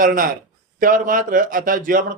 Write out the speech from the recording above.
करणार. त्यावर मात्र आता जेव्हा आपण.